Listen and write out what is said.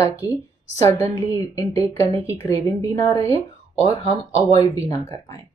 ताकि suddenly intake करने की क्रेविंग भी ना रहे और हम अवॉइड भी ना कर पाएँ।